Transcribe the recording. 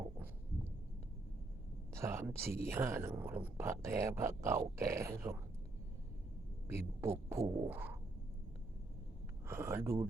3451พระแท้พระเก่าแก่ครับ พิมพ์ปกผู้ หาดู